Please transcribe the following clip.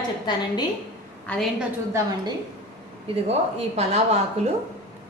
చెప్తానండి. అదేంటో చూద్దామండి. ఇదిగో ఈ పలావ్ ఆకులు.